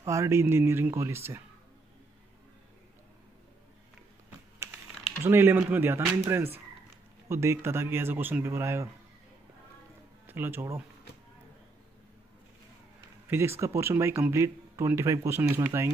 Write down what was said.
RD engineering college से। उसने 11th में दिया था ना एंट्रेंस, वो देखता था कि ऐसा क्वेश्चन पेपर आएगा। चलो छोड़ो। फिजिक्स का पोर्शन भाई कंप्लीट, 25 क्वेश्चन इसमें आएंगे।